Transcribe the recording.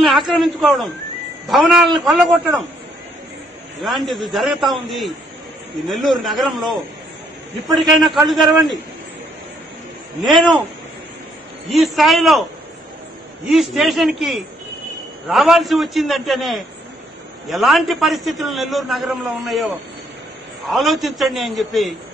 ఆక్రమించుకోవడం, భవనాలను కొల్లగొట్టడం, ఇలాంటిది జరుగుతూ ఉంది ఈ నెల్లూరు నగరంలో. ఇప్పటికైనా కళ్ళు తెరవండి. నేను ఈ స్థాయిలో ఈ స్టేషన్కి రావాల్సి వచ్చిందంటేనే ఎలాంటి పరిస్థితులు నెల్లూరు నగరంలో ఉన్నాయో ఆలోచించండి అని చెప్పి.